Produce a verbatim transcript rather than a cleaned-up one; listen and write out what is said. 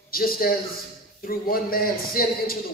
Just as through one man sin entered the